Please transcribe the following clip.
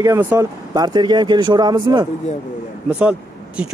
Misol barterga ham kelishaveramizmi? Barterga ham qilaveramiz. Misol.